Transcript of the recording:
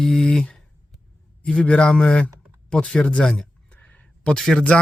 I wybieramy potwierdzenie. Potwierdzamy.